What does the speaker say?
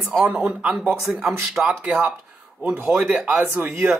Hands-on und Unboxing am Start gehabt und heute also hier.